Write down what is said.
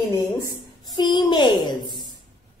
Meanings females.